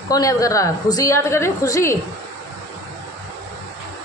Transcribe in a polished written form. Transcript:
कौन याद कर रहा है? खुशी याद कर रही है? खुशी।